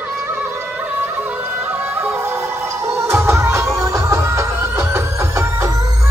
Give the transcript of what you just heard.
(no speech)